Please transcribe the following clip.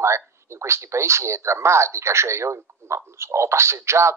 In questi paesi è drammatica, cioè io ho passeggiato.